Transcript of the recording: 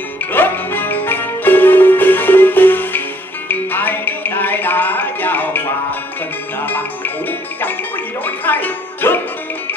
Được. Hai nước này đã giao hòa, tình bằng cũ, chẳng có gì đổi thay. Được.